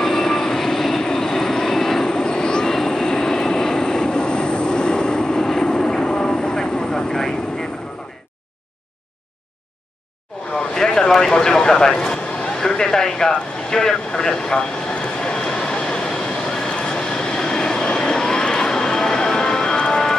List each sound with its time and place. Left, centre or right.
0.0 s train: centre
2.7 s vehicle: centre
10.5 s a sound: centre
15.8 s vehicle: left